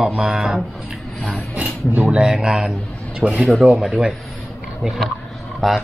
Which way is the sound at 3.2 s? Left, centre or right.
Right.